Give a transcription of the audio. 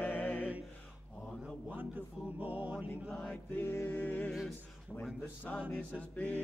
On a wonderful morning like this, when the sun is as big.